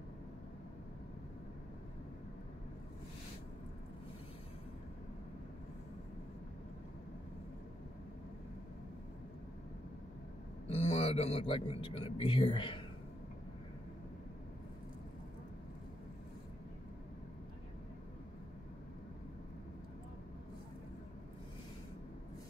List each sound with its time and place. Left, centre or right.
10.7 s a man's voice: left